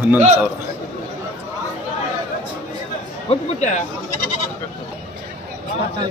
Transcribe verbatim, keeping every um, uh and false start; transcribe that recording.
ಹನ್ನೊಂದು ಸಾವಿರ.